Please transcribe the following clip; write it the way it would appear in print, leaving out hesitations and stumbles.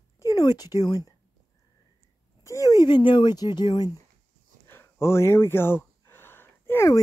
Do you know what you're doing? Do you even know what you're doing? Oh, here we go. There we